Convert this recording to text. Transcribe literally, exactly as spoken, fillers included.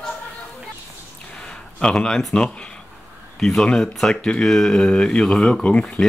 Ach, und eins noch. Die Sonne zeigt ihr ihre Wirkung.